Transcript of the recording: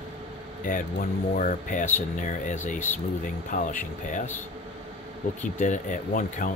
Add one more pass in there as a smoothing polishing pass. We'll keep that at one count.